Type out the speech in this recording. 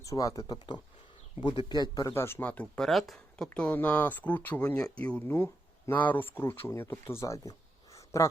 Працювати, тобто буде 5 передач мати вперед, тобто на скручування, і одну на розкручування, тобто задню.